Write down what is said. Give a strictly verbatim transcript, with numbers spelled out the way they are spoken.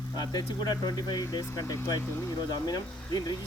ఆ, తెచ్చి కూడా twenty five days కంటే ఎక్కువ అవుతుంది. ఈరోజు అమ్మినాం. దీని.